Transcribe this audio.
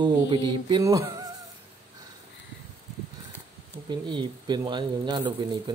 Upin Ipin loh. Upin Ipin, makanya jangan ada Upin Ipin.